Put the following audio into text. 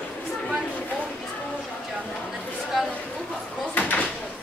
Екстремальні умови міського життя, низька напруга, розуму.